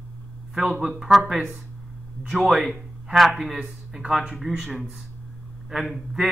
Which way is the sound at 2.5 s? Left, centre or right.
Centre.